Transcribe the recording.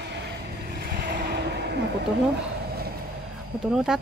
Kuv tus hlub tab.